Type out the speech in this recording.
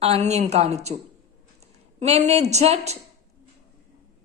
ആംഗ്യം കാണിച്ചു. മേംനെ ഝട്ട്.